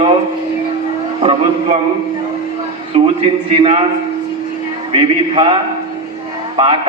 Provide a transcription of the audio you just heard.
ప్రభుత్వం సూచించిన వివిధ పాఠ.